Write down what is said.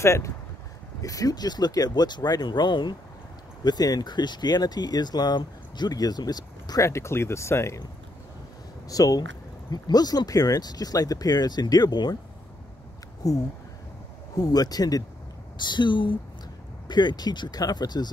Fact, if you just look at what's right and wrong within Christianity, Islam, Judaism, it's practically the same. So Muslim parents, just like the parents in Dearborn, who attended two parent-teacher conferences.